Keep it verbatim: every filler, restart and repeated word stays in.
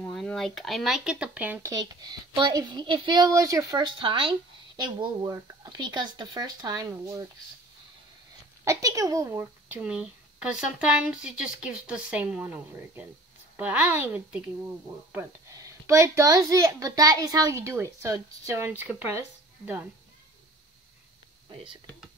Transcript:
One, like I might get the pancake, but if if it was your first time, it will work because the first time it works. I think it will work to me because sometimes it just gives the same one over again. But I don't even think it will work. But but it does it. But that is how you do it. So so I'm just gonna press done. Wait a second.